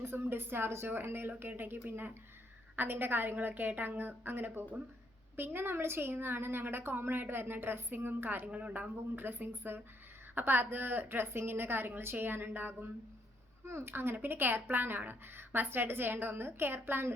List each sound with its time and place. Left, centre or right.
0.0 s speech: right
8.4 s speech: right
9.1 s speech: right
13.7 s speech: right